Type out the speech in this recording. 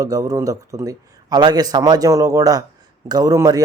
గౌరవం దక్కుతుంది. అలాగే సమాజంలో కూడా గౌరవ మర్యాద.